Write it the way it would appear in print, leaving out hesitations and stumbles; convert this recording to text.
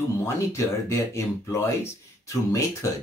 To monitor their employees through methods.